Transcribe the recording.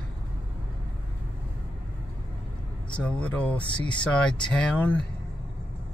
It's a little seaside town.